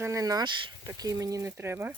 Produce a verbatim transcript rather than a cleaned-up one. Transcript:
Вже не наш, такий мені не треба.